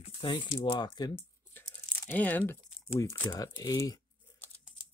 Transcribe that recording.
Thank you, Lockn. And we've got a